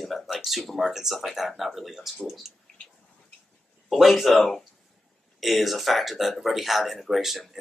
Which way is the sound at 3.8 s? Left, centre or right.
Centre.